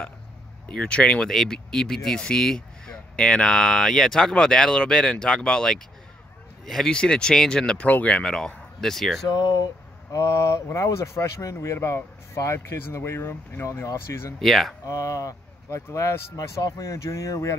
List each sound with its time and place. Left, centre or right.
0.7 s speech: centre
9.3 s speech: left
10.1 s speech: left
14.4 s speech: centre
14.9 s speech: left